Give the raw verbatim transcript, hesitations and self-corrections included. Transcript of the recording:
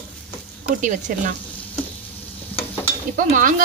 கூட்டி வச்சிடலாம். இப்போ மாங்காய்.